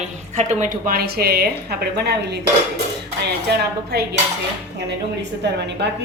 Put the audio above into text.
ખાટું મીઠું પાણી છે એ આપણે બનાવી લીધું હતું. અહીંયા ચણા બફાઈ ગયા છે અને ડુંગળી સુધારવાની બાકી.